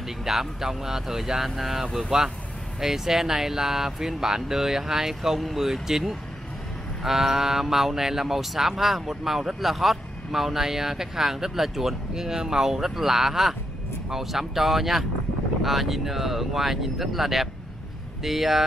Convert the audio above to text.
Đình đám trong thời gian vừa qua. Thì xe này là phiên bản đời 2019. Màu này là màu xám ha, một màu rất là hot. Màu này khách hàng rất là chuộng, màu rất lạ ha, màu xám tro nha. Nhìn ở ngoài nhìn rất là đẹp. Thì